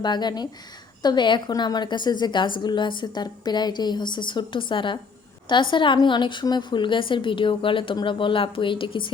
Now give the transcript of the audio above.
বাগানে। তবে এখন আমার কাছে যে গাছগুলো আছে তার প্রায়টাই হচ্ছে ছোট্ট চারা। তাছাড়া আমি অনেক সময় ফুল গাছের ভিডিও করলে তোমরা বলো আপু এইটা কি?